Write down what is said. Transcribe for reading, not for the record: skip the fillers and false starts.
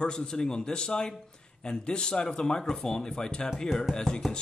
Person sitting on this side and this side of the microphone, if I tap here, as you can